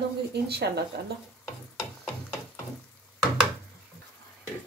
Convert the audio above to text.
दूंगी इंशाअल्लाह ताला।